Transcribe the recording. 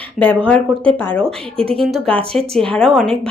ব্যবহার করতে পারো। এতে কিন্তু গাছের চেহারাও অনেক।